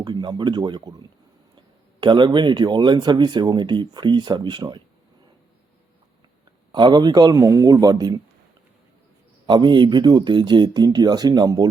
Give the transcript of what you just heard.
Booking নাম্বারে যোগাযোগ করুন। খেয়াল রাখবেন, এটি অনলাইন সার্ভিস এবং এটি ফ্রি সার্ভিস নয়। আগামীকাল মঙ্গলবার দিন আমি এই ভিডিওতে যে তিনটি রাশির নাম বলব।